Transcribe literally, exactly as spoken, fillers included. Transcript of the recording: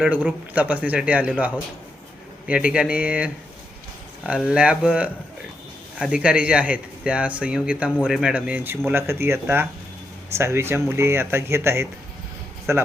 Blood group तपासणीसाठी आलेलो आहोत. या ठिकाणी लॅब अधिकारी जे आहेत त्या संयोगिता मोरे मॅडम यांची मुलाखत इयत्ता सहावीच्या मुली आता घेत आहेत. चला.